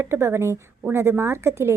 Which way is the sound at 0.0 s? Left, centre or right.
Right.